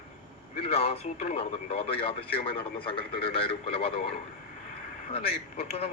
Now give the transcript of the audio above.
ഇതിലൊരു ആസൂത്രണം നടന്നിട്ടുണ്ടോ അതോ യാദൃശ്ചികമായി നടന്ന സംഘർഷത്തിനിടെയുണ്ടായ ഒരു കൊലപാതകമാണോ? അതല്ല, ഈ പുറത്തുനിന്ന്.